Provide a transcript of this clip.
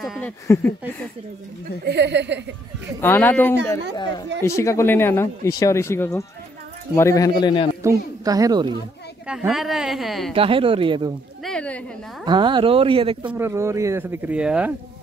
आना तुम इशिका को लेने आना, ईशा और इशिका को, तुम्हारी बहन को लेने आना। तुम काहे रो रही है? कहाँ रहे हैं? काहे रो रही है तुम? नहीं रहे हैं ना। हाँ रो रही है, देख तो पूरा रो रही है जैसे दिख रही है।